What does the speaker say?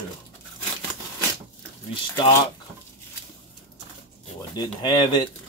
Restock, or I didn't have it.